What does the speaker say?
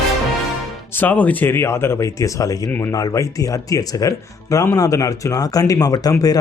சாவகச்சேரி ஆதார வைத்தியசாலையின் முன்னாள் வைத்திய அத்தியட்சகர் ராமநாதன் அர்ச்சுனா கண்டி மாவட்டம்.